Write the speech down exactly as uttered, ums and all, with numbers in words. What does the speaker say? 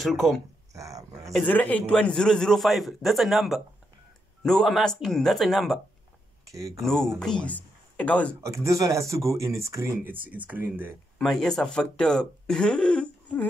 Telkom. Ah, zero eight one zero zero five. That's a number. No, I'm asking. That's a number. Okay. No, please. Guys. Okay, this one has to go in. It's green. It's it's green there. My ears are fucked up.